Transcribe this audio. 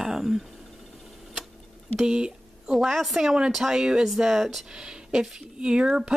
The last thing I want to tell you is that if you're